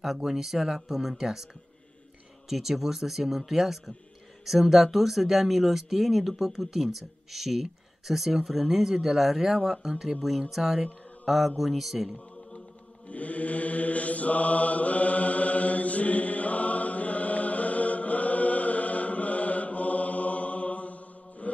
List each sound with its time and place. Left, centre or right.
0.0 s speech: centre
2.5 s speech: centre
13.1 s mantra: left